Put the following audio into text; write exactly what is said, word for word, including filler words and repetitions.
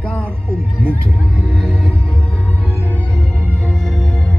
Elkaar ontmoeten.